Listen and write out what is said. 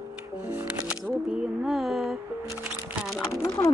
There's Orby in there. I think on.